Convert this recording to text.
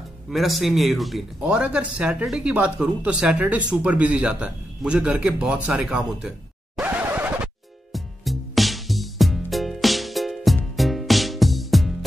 मेरा सेम यही रूटीन है। और अगर सैटरडे की बात करूं तो Saturday super busy जाता है, मुझे घर के बहुत सारे काम होते हैं।